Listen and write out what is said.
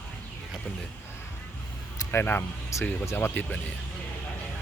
นี่ครับเพิ่นเลย ได้น้ำซื้อเพิ่นจะเอามาติดแบบนี้